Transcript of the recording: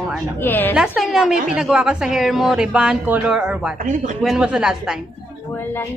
Ano. Yes. Last time na may pinagawa ka sa hair mo, rebond, color, or what? When was the last time? Wala.